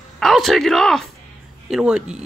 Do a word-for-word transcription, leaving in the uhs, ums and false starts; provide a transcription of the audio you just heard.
I'll take it off! You know what?